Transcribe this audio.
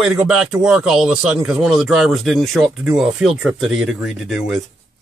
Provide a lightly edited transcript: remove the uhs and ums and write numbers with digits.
To go back to work all of a sudden because one of the drivers didn't show up to do a field trip that he had agreed to do with.